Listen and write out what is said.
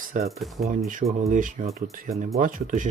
Все, такого нічого лишнього тут я не бачу. Точніше,